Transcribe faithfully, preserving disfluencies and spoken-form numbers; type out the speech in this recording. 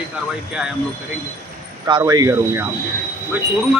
कार्रवाई क्या है हम लोग करेंगे। कार्रवाई करोगे आप? मैं छोड़ूंगा।